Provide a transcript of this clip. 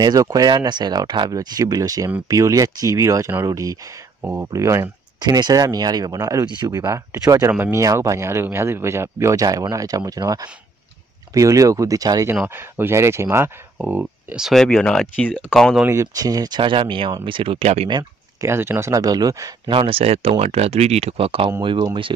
နည်းဆုံးခွဲရ20လောက်ထားပြီးတော့ကြည့်ရှုပြီးလို့ရှိရင်ဗီဒီယိုလေးကကြည်ပြီးတော့ကျွန်တော်တို့ဒီဟိုဘယ်လိုပြောလဲထင်ထင်ရှားရှားမြင်ရလိမ့်မယ်ပေါ့နော်။အဲ့လိုကြည့်ရှုပေးပါ။တချို့ကကျတော့မမြင်ရဘူးဘာညာအဲ့လိုအများစုပြောကြရပေါ့နော်။အဲကြောင့်မို့ကျွန်တော်ကဗီဒီယိုလေးကိုအခုတေချာလေးကျွန်တော်ဟိုရိုက်တဲ့အချိန်မှာဟိုဆွဲပြီးတော့နော်အကြည့်အကောင်းဆုံးလေးချင်းချင်းချားချားမြင်အောင်မိတ်ဆွေတို့ပြပေးမယ်။ကဲအဲ့ဆိုကျွန်တော်ဆက်ပြောလို့2023အတွက် 3D တစ်ခွက်ကောင်းမွေးဖို့မိတ်ဆွေ။